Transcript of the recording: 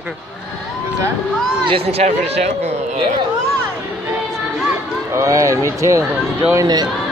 What's that? Just in time for the show? Yeah. All right, me too. I'm enjoying it.